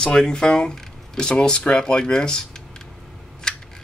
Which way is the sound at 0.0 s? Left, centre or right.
Centre.